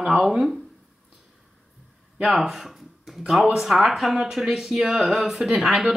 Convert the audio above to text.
Augen. Ja, graues Haar kann natürlich hier für den einen oder